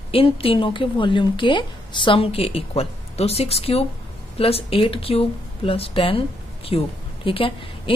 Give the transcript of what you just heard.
इन तीनों के वॉल्यूम के सम के इक्वल। तो 6 cube plus 8 cube plus 10 cube, ठीक है।